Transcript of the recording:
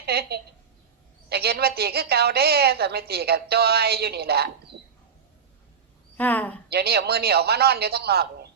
อยากเห็นแม่ตีคือเก่าเด้ แต่แม่ตีก็จ่อยอยู่นี่แหละ ค่ะ เดี๋ยวนี้มื้อนี้ออกมานอนอยู่ทางนอกนี่